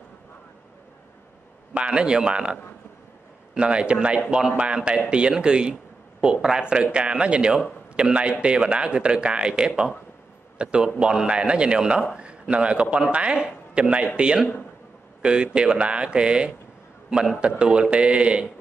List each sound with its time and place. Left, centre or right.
1.7 s a man's voice: right